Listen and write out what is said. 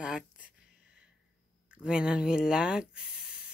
Grin and relax.